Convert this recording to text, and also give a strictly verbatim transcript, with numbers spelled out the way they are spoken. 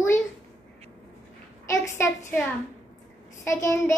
et cetera. Second.